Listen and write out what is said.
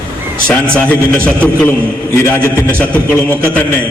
ഷാൻ സാഹിബിന്റെ ശത്രുക്കളും ഈ രാജ്യത്തിന്റെ ശത്രുക്കളും ഒക്കെ തന്നെ.